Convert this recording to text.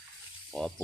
ขอ